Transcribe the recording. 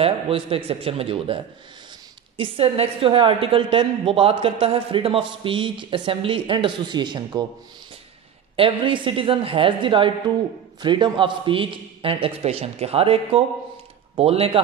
है वो इस पर एक्सेप्शन मौजूद है। इससे नेक्स्ट जो है आर्टिकल 10, वो बात करता है freedom of speech, assembly and association को। Every citizen has the right to freedom of speech and expression, के हर एक को बोलने का।